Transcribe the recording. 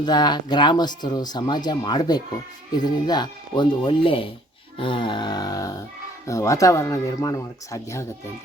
ಗ್ರಾಮಸ್ಥರು, ಸಮಾಜ ಮಾಡಬೇಕು. ಇದರಿಂದ ಒಂದು ಒಳ್ಳೆಯ ವಾತಾವರಣ ನಿರ್ಮಾಣ ಮಾಡೋಕ್ಕೆ ಸಾಧ್ಯ ಆಗುತ್ತೆ ಅಂತ.